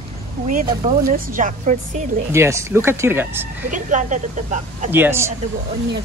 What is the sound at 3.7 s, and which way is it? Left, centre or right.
Speech, right.